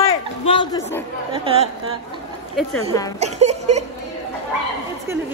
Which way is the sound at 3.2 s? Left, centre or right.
Centre.